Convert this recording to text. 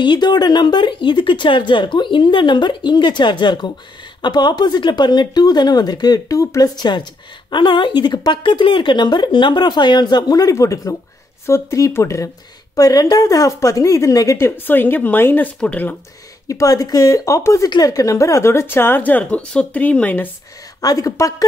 இதோட நம்பர் இதுக்கு சார்ஜாக இருக்கும், இந்த நம்பர் இங்கே சார்ஜாக இருக்கும். அப்போ ஆப்போசிட்டில் பாருங்கள், 2 தானே வந்திருக்கு, 2 ப்ளஸ் சார்ஜ். ஆனால் இதுக்கு பக்கத்துலேயே இருக்க number number of அயான்ஸாக முன்னாடி போட்டுக்கணும். ஸோ 3 போட்டுறேன். இப்போ ரெண்டாவது ஹாஃப் பார்த்தீங்கன்னா இது நெகட்டிவ், ஸோ இங்கே மைனஸ் போட்டுடலாம். இப்போ அதுக்கு ஆப்போசிட்டில் இருக்க நம்பர் அதோட சார்ஜாக இருக்கும், ஸோ 3 மைனஸ். அதுக்கு பக்கத்தில்